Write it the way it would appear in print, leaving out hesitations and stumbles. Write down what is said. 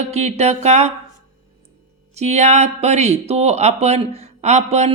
कीटकाचिया परी. तो आपण आपण.